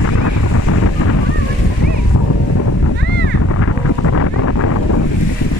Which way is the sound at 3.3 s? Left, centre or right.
Left.